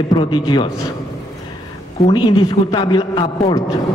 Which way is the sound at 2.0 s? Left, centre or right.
Centre.